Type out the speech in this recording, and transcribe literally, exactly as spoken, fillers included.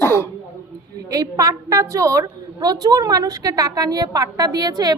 চোর। এই পাট্টা চোর প্রচুর মানুষকে টাকা নিয়ে পাট্টা দিয়েছে।